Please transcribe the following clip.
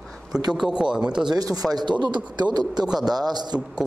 Porque o que ocorre? Muitas vezes tu faz todo o teu cadastro,